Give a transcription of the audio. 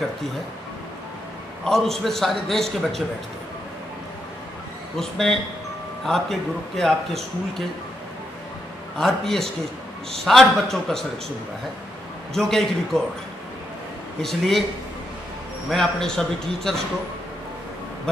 करती है और उसमें सारे देश के बच्चे बैठते हैं। उसमें आपके ग्रुप के, आपके स्कूल के, आरपीएस के 60 बच्चों का सिलेक्शन हुआ है, जो कि एक रिकॉर्ड है। इसलिए मैं अपने सभी टीचर्स को।